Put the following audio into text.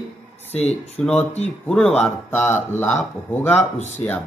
से चुनौतीपूर्ण वार्तालाप होगा, उससे आप।